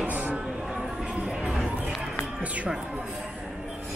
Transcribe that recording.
Let's try.